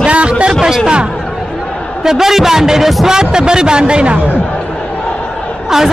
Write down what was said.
د اختر په شپه د بري باندې، د سوات د بري باندې نه. او.